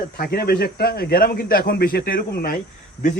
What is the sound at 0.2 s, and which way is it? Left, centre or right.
A man's voice, left.